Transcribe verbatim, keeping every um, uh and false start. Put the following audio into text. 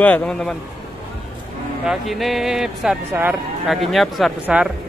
Teman-teman. Kaki ini besar-besar, kakinya besar-besar.